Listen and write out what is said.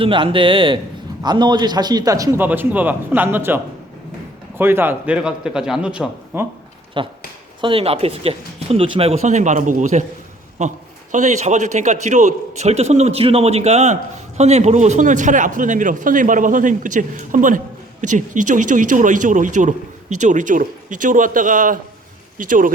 놓으면 안 돼. 안 넘어질 자신 있다. 친구 봐봐, 친구 봐봐. 손 안 놓죠? 거의 다 내려갈 때까지 안 놓쳐. 어? 자, 선생님 앞에 있을게. 손 놓지 말고 선생님 바라보고 오세요. 어. 선생님이 잡아줄 테니까 뒤로 절대 손 놓으면 뒤로 넘어지니까 선생님 보고 손을 차라리 앞으로 내밀어. 선생님 바라봐. 선생님, 그치? 한 번에. 그치? 이쪽, 이쪽, 이쪽으로, 이쪽으로, 이쪽으로, 이쪽으로, 이쪽으로, 이쪽으로 왔다가 이쪽으로.